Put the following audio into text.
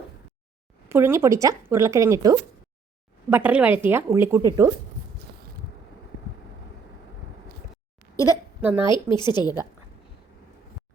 പുഴുങ്ങി പൊടിച്ച ഉരുളക്കിഴങ്ങിട്ടു. ബട്ടറിൽ വഴറ്റിയ ഉള്ളിക്കൂട്ടിട്ടു. ഇത് നന്നായി മിക്സ് ചെയ്യുക.